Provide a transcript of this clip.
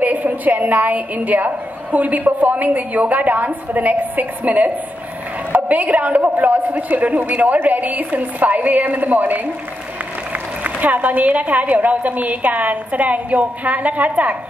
Way from Chennai, India, who will be performing the yoga dance for the next 6 minutes. A big round of applause for the children who've been all ready since 5 a.m. in the morning. ค่ะตอนนี้นะคะเดี๋ยวเราจะมีการแสดงโยคะนะคะจาก